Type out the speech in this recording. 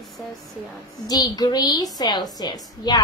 Celsius. Degree Celsius. Yeah.